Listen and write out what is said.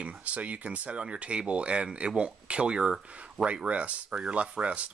So you can set it on your table and it won't kill your right wrist or your left wrist.